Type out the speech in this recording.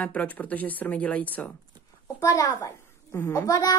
Proč? Protože stromy dělají co? Opadávají. Opadávají.